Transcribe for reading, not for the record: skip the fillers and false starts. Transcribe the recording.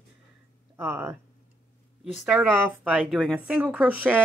You start off by doing a single crochet.